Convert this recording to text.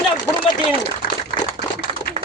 குடும்பத்தின்.